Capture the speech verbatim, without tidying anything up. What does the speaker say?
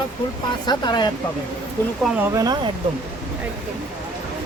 ফুল পাঁচ হাত আড়াই হাত পাবে, কোনো কম হবে না একদম। একদম।